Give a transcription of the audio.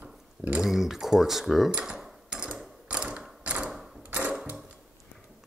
Winged corkscrew.